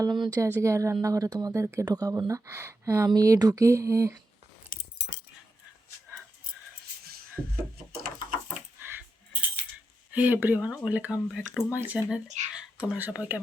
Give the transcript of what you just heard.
ভাবলাম যে আজকে আর রান্নাঘরে তোমাদেরকে ঢোকাবো না, আমি ঢুকি। Hey everyone, welcome back to my channel. তোমরা সবাই কেমন?